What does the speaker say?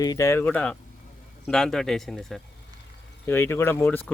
ఈ టైర్ కూడా దాంతో వేసింది సార్. ఇగో ఇటు కూడా 3.